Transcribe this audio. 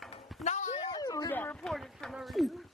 Now I actually just reported for no reason.